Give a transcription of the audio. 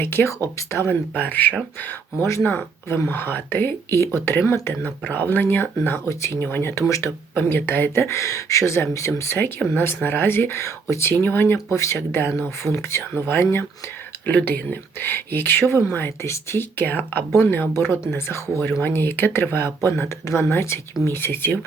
Яких обставин перше можна вимагати і отримати направлення на оцінювання? Тому що пам'ятайте, що замість МСЕКів в нас наразі оцінювання повсякденного функціонування людини. Якщо ви маєте стійке або необоротне захворювання, яке триває понад 12 місяців,